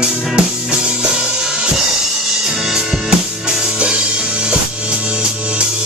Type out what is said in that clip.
(no speech)